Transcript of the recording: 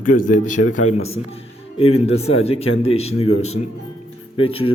Gözleri dışarı kaymasın. Evinde sadece kendi eşini görsün ve çocuk.